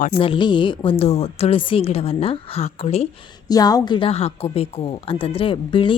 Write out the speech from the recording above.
ನಲ್ಲಿ ಒಂದು ತುಳಸಿ ಗಿಡವನ್ನು ಹಾಕ್ಕೊಳ್ಳಿ. ಯಾವ ಗಿಡ ಹಾಕ್ಕೋಬೇಕು ಅಂತಂದರೆ ಬಿಳಿ.